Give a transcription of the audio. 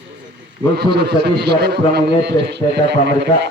Yelchuri Satish గారు from United State of America.